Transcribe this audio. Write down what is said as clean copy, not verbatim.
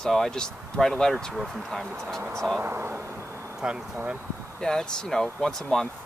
So I just write a letter to her from time to time, that's all. Time to time? Yeah, it's, you know, once a month.